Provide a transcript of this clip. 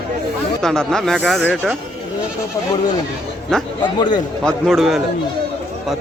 చెప్తాండారనా మేక rate? Rate 13,000 అండి. నా? 13,000. 13,000.